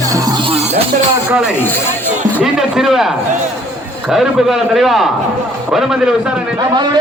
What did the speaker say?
காலை இந்த சிறுவ கருப்பு கால தலைவா கொலமந்திர விசாரணை.